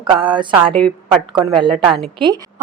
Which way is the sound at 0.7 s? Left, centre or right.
Centre.